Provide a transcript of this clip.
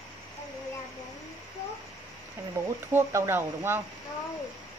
Là bố hút thuốc. Hay bố hút thuốc đau đầu đúng không? Không.